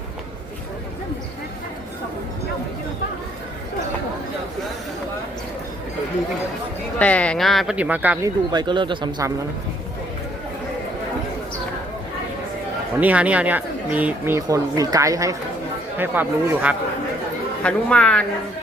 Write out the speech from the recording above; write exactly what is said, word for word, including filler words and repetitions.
แต่งานประติมากรรมนี่ดูไปก็เริ่มจะซ้ำๆแล้วนะ อ๋อนี่ฮะนี่ฮะเนี่ยมีมีคนมีไกด์ให้ ให้ความรู้อยู่ครับ หนุมาน